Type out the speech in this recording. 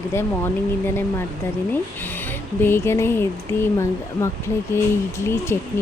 ಮಾರ್ನಿಂಗಿಂದನೇ ಮಾಡ್ತಾಯಿದ್ದೀನಿ. ಬೇಗನೆ ಎದ್ದು ಮಕ್ಕಳಿಗೆ ಇಡ್ಲಿ ಚಟ್ನಿ.